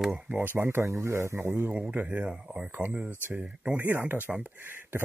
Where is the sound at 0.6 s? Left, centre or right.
Right.